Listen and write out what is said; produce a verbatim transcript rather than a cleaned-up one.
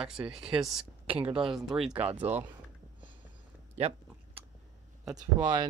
Actually, his King of two thousand three's Godzilla. Yep. That's why.